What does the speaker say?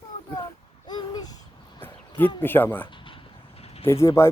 Ölmüş. Gitmiş ama. Dedeye bay.